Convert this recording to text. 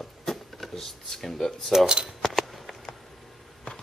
Just skimmed it. So.